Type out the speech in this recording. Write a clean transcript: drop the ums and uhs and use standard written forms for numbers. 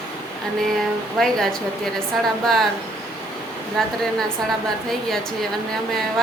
અને વાગ્યા છે અત્યારે 12:30, રાત્રેના 12:30 થઈ ગયા છે અને અમે.